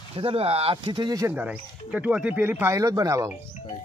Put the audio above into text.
ચાલો, આજથી થઈ જશે ને તારે કે તું હતી પેલી ફાઇલો જ બનાવવા.